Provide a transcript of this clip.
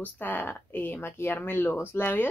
Gusta maquillarme los labios.